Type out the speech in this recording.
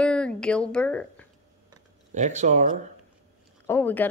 Gilbert. XR. Oh, we got